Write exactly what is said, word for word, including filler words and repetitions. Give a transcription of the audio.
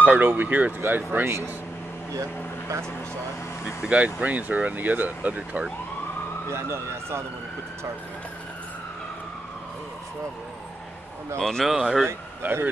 Part over here is the guy's brains. Yeah, passenger side. The, the guy's brains are on the other other tarp. Yeah, I know. Yeah, I saw them when they put the tarp down. They in trouble. Oh, no, Oh no, I heard I heard.